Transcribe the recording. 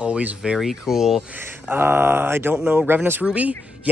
Always very cool. I don't know, Ravenous Ruby?